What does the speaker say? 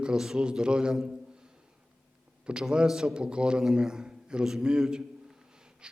Красу, здоров'я, почуваються упокореними і розуміють,